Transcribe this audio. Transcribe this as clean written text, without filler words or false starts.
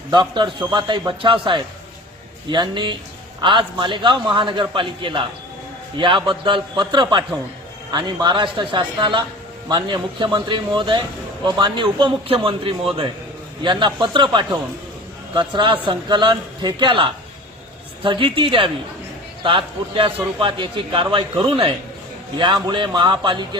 Doctor Shobhatai Bachhav साहेब यांनी आज मालेगाव महानगरपालिकेला याबद्दल पत्र पाठवून आणि महाराष्ट्र शासनाला, माननीय मुख्यमंत्री महोदय व माननीय उपमुख्यमंत्री महोदय यांना पत्र पाठवून कचरा संकलन ठेक्याला स्थगिती द्यावी, तात्पुरत्या स्वरूपात याची कारवाई करू नये. यामुळे महापालिके.